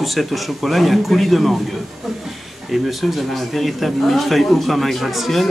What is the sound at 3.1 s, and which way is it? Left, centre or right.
Speech, centre.